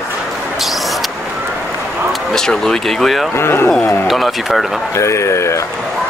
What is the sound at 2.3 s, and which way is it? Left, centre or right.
Speech, centre.